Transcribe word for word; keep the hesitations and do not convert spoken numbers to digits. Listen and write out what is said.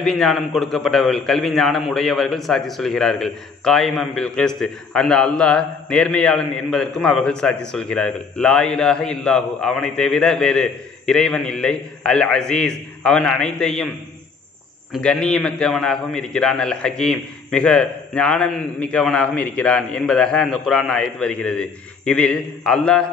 கல்வி ஞானம் கொடுக்கப்பட்டவர்கள், கல்வி ஞானம் உடையவர்கள் சாட்சி சொல்கிறார்கள். காயிமம் பில் கிஸ்த், அந்த அல்லாஹ் நேர்மையாளன் என்பதற்கும் அவர்கள் சாட்சி சொல்கிறார்கள். லா இலாஹ இல்லாஹு, அவனை தவிர வேறு இறைவன் இல்லை. அல் அசீஸ், அவன் அனைத்தையும் கண்ணியமிக்கவனாகவும் இருக்கிறான். அல் ஹக்கீம், மிக ஞானம் மிக்கவனாகவும் இருக்கிறான் என்பதாக அந்த குர்ஆன் ஆயத் வருகிறது. இதில் அல்லாஹ்.